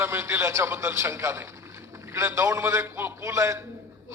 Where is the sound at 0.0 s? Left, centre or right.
Right.